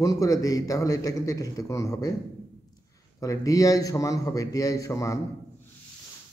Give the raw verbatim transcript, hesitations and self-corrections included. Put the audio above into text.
গুণ করে দিই, তাহলে এটা কিন্তু এটার সাথে গুণন হবে। তাহলে ডিআই সমান হবে, ডিআই সমান।